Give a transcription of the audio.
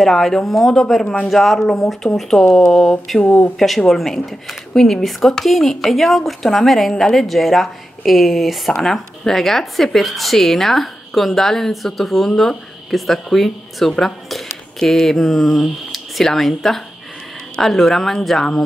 Ed è un modo per mangiarlo molto molto più piacevolmente. Quindi biscottini e yogurt, una merenda leggera e sana. Ragazze, per cena con Dale nel sottofondo che sta qui sopra, che si lamenta. Allora mangiamo.